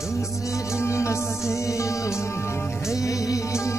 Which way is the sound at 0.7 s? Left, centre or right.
Left.